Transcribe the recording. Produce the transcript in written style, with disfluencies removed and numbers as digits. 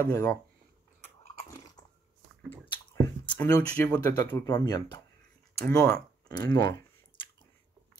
Не учти вот этот вот момент. Но.